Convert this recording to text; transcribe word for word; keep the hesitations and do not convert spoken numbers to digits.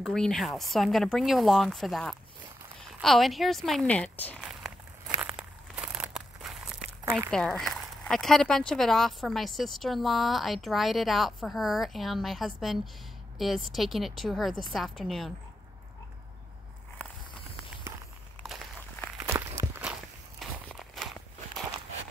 Greenhouse. So I'm gonna bring you along for that. Oh, and here's my mint. Right there. I cut a bunch of it off for my sister-in-law. I dried it out for her, and my husband is taking it to her this afternoon.